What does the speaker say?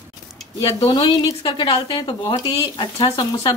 या दोनों ही मिक्स करके डालते हैं तो बहुत ही अच्छा समोसा।